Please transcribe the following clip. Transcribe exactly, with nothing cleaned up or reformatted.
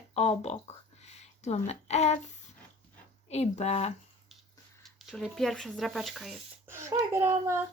Obok. Tu mamy F i B. Czyli pierwsza zdrapeczka jest przegrana.